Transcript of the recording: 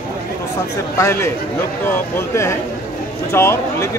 तो सबसे पहले लोग तो बोलते हैं कुछ और, लेकिन।